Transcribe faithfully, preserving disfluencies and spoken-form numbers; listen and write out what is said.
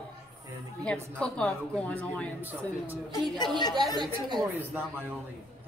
We have And he does a cook-off not know what he's getting going on soon. himself into. He, he doesn't But Tenderloin is not my only.